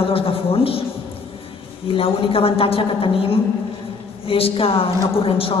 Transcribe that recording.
De fons i l'únic avantatge que tenim és que no correm sols.